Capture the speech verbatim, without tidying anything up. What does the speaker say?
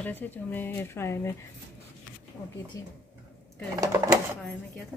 रहे थे जो हमने एयर फ्रायर में वो की थी, करेला एयर फ्रायर में किया था।